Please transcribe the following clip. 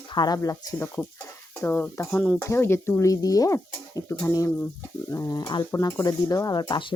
খারাপ লাগছিলো খুব। তো তখন উঠে ওই যে তুলি দিয়ে একটুখানি আলপনা করে দিল, আবার পাশে।